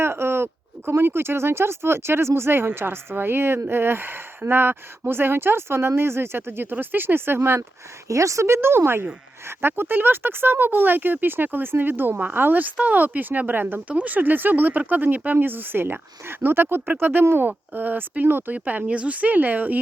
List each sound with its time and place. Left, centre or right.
0.0 s speech: right
8.0 s a woman's voice: right
18.5 s speech: right